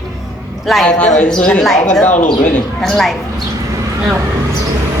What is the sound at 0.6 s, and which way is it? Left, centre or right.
Speech, centre.